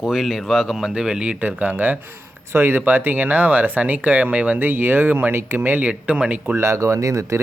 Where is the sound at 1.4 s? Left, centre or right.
Right.